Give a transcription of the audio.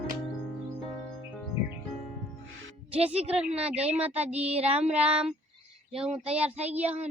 જય શ્રી કૃષ્ણ, જય માતાજી, રામ રામ. જો હું તૈયાર થઈ ગયો હું.